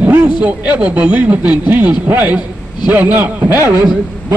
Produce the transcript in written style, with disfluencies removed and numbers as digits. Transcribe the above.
Whosoever believeth in Jesus Christ shall not perish, but